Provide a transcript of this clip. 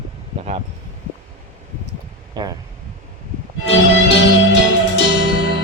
นะครับ